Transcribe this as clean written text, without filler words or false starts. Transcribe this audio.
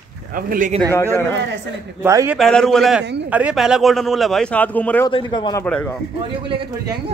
अब लेके जाएंगे भाई, ये पहला रूल है। अरे ये पहला गोल्डन रूल है भाई, साथ घूम रहे हो तो ही निकलवाना पड़ेगा। और ये को लेके थोड़ी जाएंगे।